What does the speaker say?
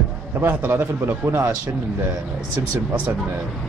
طبعا إحنا طلعناه في البلكونه عشان السمسم أصلا.